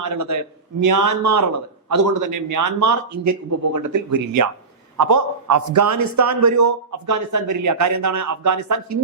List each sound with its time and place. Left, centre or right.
0.0 s a man's voice: right